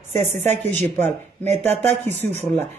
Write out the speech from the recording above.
C'est ça que je parle. Mais tata qui souffre là.